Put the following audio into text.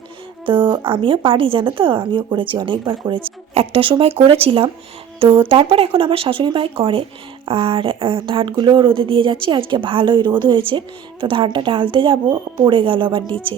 তো আমিও পারি জানো তো, আমিও করেছি, অনেকবার করেছি, একটা সময় করেছিলাম। তো তারপর এখন আমার শাশুড়ি মাই করে। আর ধানগুলো রোদে দিয়ে যাচ্ছি, আজকে ভালোই রোদ হয়েছে, তো ধানটা ঢালতে যাব, পড়ে গেল আবার নিচে।